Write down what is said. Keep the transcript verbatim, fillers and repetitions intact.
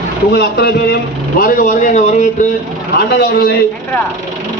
உங்கள் அத்தனை பேரையும் வருக வருக என வரவேற்று அண்ணன் அவர்களை.